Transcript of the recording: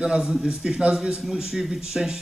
Z tych nazwisk musi być część.